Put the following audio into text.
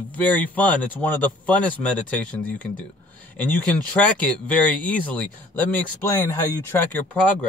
Very fun. It's one of the funnest meditations you can do. And you can track it very easily. Let me explain how you track your progress.